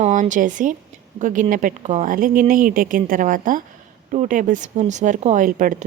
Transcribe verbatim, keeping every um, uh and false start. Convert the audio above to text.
On చేసి ఒక గిన్నె పెట్టుకోవాలి. గిన్నె హీట్ ఎక్కిన తర్వాత టూ టేబుల్ స్పూన్స్ వరకు ఆయిల్ పడుతుంది.